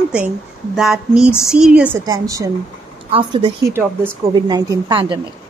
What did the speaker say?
Something that needs serious attention after the hit of this COVID-19 pandemic.